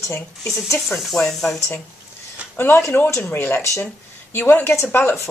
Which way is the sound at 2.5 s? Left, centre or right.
Left.